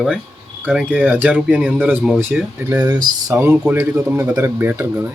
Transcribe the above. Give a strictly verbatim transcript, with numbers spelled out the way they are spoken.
કહેવાય, કારણ કે હજાર રૂપિયાની અંદર જ મળશે, એટલે સાઉન્ડ ક્વોલિટી તો તમને વધારે બેટર ગણાય.